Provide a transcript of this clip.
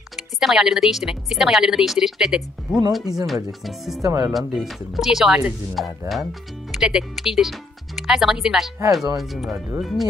Sistem ayarlarını değiştirme. Sistem ayarlarını değiştirir. Reddet. Bunu izin vereceksiniz. Sistem ayarlarını değiştirme. GSO artı. Diğer izinlerden. Reddet. Bildir. Her zaman izin ver. Her zaman izin ver diyoruz. Niye?